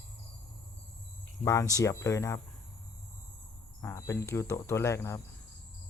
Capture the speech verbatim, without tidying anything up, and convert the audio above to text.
บางเฉียบเลยนะครับ อ่าเป็นกิวโตะตัวแรกนะครับ